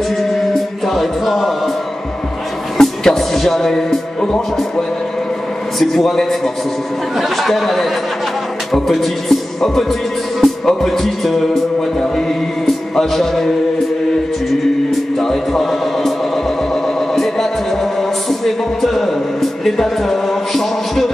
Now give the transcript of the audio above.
Tu t'arrêteras. Car si jamais, au grand jamais, ouais, c'est pour Annette ce morceau. Je t'aime Annette. Oh petite, oh petite, oh petite Watari, à jamais tu t'arrêteras. Les batteurs sont des menteurs, les batteurs changent de